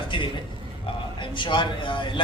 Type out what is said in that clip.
ಬರ್ತಿದ್ದೀವಿ. I am sure ಎಲ್ಲ.